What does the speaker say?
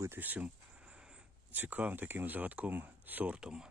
Цим цікавим таким загадковим сортом.